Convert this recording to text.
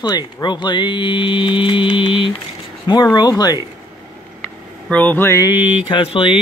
Play, roleplay, more roleplay, roleplay, cosplay.